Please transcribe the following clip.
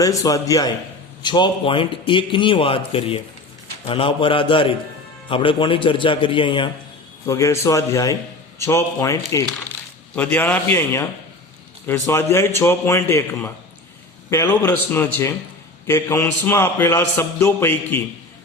સ્વાધ્યાય 6.1ની વાત કરીએ. આના ઉપર આધારિત આપણે કોની ચર્ચા કરીએ અહીંયા? તો કે સ્વાધ્યાય 6.1. તો ધ્યાન આપીએ અહીંયા કે સ્વાધ્યાય 6.1માં પહેલો પ્રશ્ન છે કે કૌંસમાં આપેલા શબ્દો પૈકી.